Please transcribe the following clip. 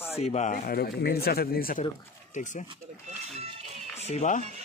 शिवा, रुक, नील साथे रुक, ठीक से। शिवा।